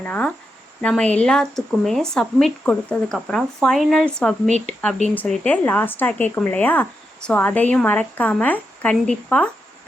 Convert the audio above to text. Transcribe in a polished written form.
நம்ம எல்லாத்துக்குமே சப்மிட் கொடுத்ததுக்கப்புறம் ஃபைனல் சப்மிட் அப்படின்னு சொல்லிட்டு லாஸ்ட்டாக கேட்கும் இல்லையா? ஸோ அதையும் மறக்காமல் கண்டிப்பாக.